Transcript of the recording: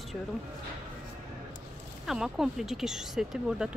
İstiyorum. Ama komple dikiş seti burada.